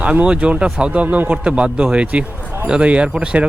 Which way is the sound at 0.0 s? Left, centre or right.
Right.